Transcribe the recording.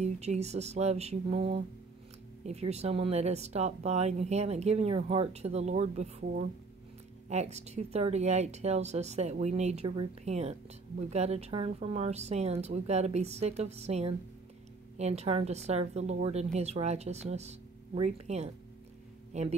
Jesus loves you more. If you're someone that has stopped by and you haven't given your heart to the Lord before, Acts 2:38 tells us that we need to repent. We've got to turn from our sins. We've got to be sick of sin and turn to serve the Lord in His righteousness. Repent and be